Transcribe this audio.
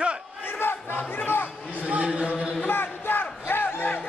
Cut. Eat him up, Tom. Eat him up. He's a year younger than me. Come on, you got him. Yeah.